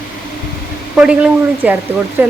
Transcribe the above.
പൊടികളും കൂടി ചേർത്ത് കൊടുത്തിട്ട്.